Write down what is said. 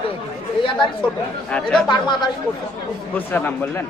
এই আদারই ছোট। আচ্ছা। এটা বার্মা আদারই ছোট। খুচরা দাম বললেন?